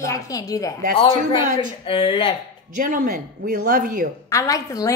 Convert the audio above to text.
I can't do that. All That's too much. Left. Gentlemen, we love you. I like the